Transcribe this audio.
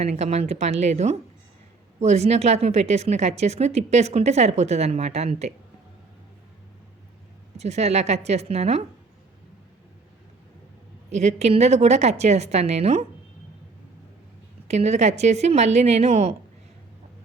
ఇంకా మనకి పని లేదు. ఒరిజినల్ క్లాత్ మీద పెట్టేసుకుని కట్ చేసుకుని తిప్పేసుకుంటే సరిపోతుంది అనమాట, అంతే. చూసా ఎలా కట్ చేస్తున్నానో. ఇక కిందది కూడా కట్ చేస్తాను నేను. కిందది కట్ చేసి మళ్ళీ నేను.